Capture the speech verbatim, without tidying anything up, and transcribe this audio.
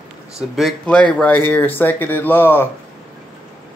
It's a big play right here, second and long.